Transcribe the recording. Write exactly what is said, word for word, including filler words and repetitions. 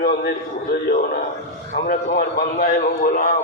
আমাদের ভুলে যেও না। আমরা তোমার বান্দা এবং গোলাম।